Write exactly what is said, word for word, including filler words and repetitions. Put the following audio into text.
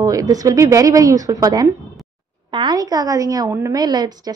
This will be very very useful for them. Panic ஆகாதீங்க, ஒன்றுமே இல்லை. It's just.